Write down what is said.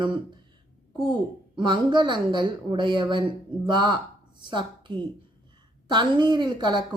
கு மங்களங்கள் உடையவன். வா சக்கி தண்ணீரில் கலக்கும்.